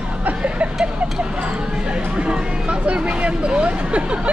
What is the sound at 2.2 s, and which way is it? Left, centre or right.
Speech, right.